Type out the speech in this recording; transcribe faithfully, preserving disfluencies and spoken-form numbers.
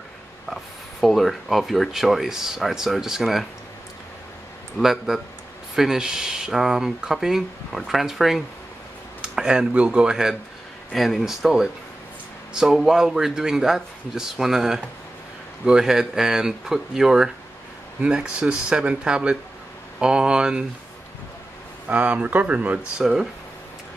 uh, folder of your choice. All right, so just gonna let that finish um, copying or transferring, and we'll go ahead and install it. So while we're doing that, you just wanna go ahead and put your Nexus seven tablet on um, recovery mode. So